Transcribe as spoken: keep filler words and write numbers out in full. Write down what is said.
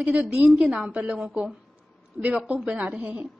कि जो दीन के नाम पर लोगों को बेवकूफ़ बना रहे हैं।